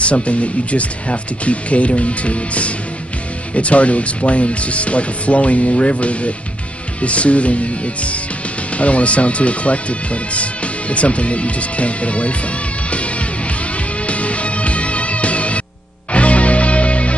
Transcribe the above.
Something that you just have to keep catering to. It's hard to explain. It's just like a flowing river that is soothing. I don't want to sound too eclectic, but it's something that you just can't get away from.